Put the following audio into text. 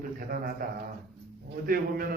대단하다. 어떻게 보면.